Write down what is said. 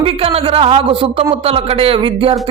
ಅಂಬಿಕಾನಗರ ಹಾಗೂ ಸುತ್ತಮುತ್ತಲ ಕಡೆಯ ವಿದ್ಯಾರ್ಥಿ.